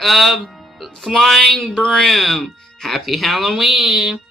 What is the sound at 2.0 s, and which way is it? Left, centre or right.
Speech, centre.